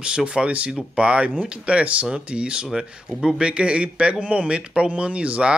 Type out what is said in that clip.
Seu falecido pai. Muito interessante isso, né? O Brubaker, ele pega um momento para humanizar.